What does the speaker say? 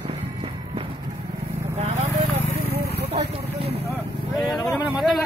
3 photo ಹಾಕಿ.